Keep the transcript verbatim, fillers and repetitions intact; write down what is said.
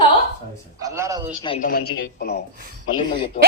కల్లారా చూసినా ఇంత మంచిగా చెప్పుకున్నావు, మళ్ళీ నువ్వు చెప్పు.